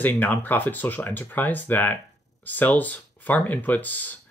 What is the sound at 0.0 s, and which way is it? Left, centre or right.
Speech, left.